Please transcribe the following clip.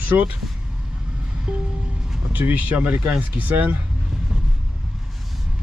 Przód. Oczywiście amerykański sen.